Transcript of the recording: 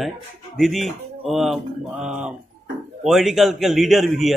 दीदी पॉलिटिकल के लीडर भी है।